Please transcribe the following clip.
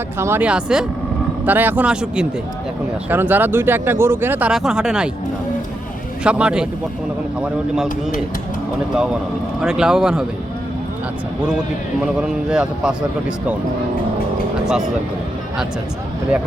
খামারি আছে তারা এখন আসুক কিনতে, এখনই আসে। কারণ যারা দুইটা একটা গরু কেনে তারা এখন হাটে নাই, সব মাঠে। বর্তমানে এখন খামারের মধ্যে মাল কিনলে অনেক লাভবান হবে। অনেক লাভবান হবে। আচ্ছা, গরুপতি মনে করেন যে আছে 5,000 করে ডিসকাউন্ট, 5,000 করে। আচ্ছা আচ্ছা। তাহলে এক।